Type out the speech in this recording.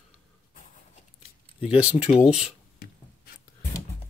You get some tools.